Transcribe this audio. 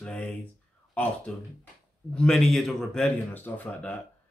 Slaves after many years of rebellion and stuff like that.